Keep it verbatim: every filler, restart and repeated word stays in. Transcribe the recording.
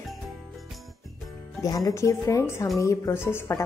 ध्यान रखिए फ्रेंड्स, हमें ये प्रोसेस फटाफट।